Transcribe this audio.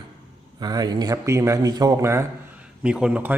อย่างนี้ happy ไหมมีโชคนะ มีคนมาค่อย